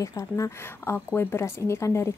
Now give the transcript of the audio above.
Karena kue beras ini kan dari